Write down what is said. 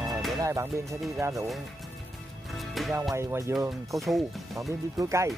Bữa nay bạn Bin sẽ đi ra ruộng, đi ra ngoài ngoài vườn cao su, bạn Bin đi cưa cây.